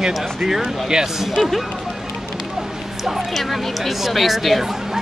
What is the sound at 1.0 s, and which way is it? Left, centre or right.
Speech, centre.